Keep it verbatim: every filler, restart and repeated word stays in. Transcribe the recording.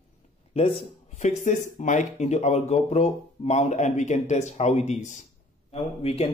Let's fix this mic into our GoPro mount and we can test how it is. Now we can